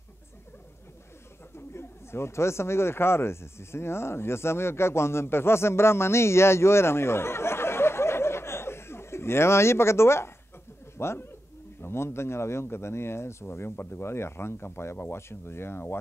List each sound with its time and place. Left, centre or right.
1.7 s speech: left